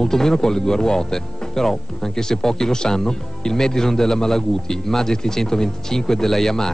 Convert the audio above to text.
Molto meno con le due ruote, però, anche se pochi lo sanno, il Madison della Malaguti, il Majesty 125 della Yamaha